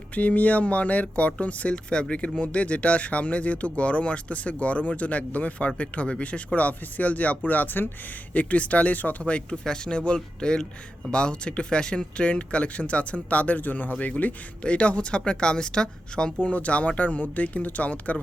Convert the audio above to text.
Premium মানের cotton silk ফ্যাব্রিকের মধ্যে, যেটা সামনে যেহেতু গরম আসতেছে, গরমের জন্য একদমই পারফেক্ট হবে। বিশেষ করে অফিসিয়াল যে আপুরা আছেন, একটু স্টাইলিশ অথবা একটু ফ্যাশনেবল ট্রেন্ড বা হচ্ছে একটু fashion trend collection চাচ্ছেন, তাদের জন্য হবে এগুলি। তো এটা হচ্ছে আপনার কামিজটা, সম্পূর্ণ জামাটার মধ্যেই কিন্তু চমৎকার।